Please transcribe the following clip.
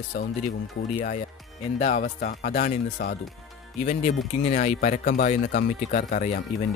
സൗന്ദര്യവും കൂടിയായ എന്താ അവസ്ഥ, അതാണിന്ന് സാധു. ഇവന്റെ ബുക്കിങ്ങിനായി പരക്കം പായുന്ന കമ്മിറ്റിക്കാർക്കറിയാം ഇവന്റെ.